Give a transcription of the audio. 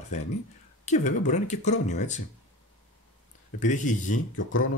Παθαίνει και βέβαια μπορεί να είναι και κρόνιο, έτσι. Επειδή έχει γη και ο Κρόνος.